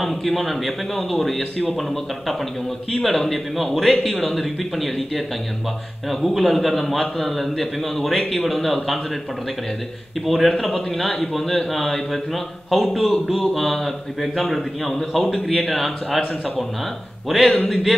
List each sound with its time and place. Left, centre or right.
0.0 s a man's voice: centre
1.4 s a man's voice: left
1.8 s a man's voice: centre
10.2 s a man's voice: centre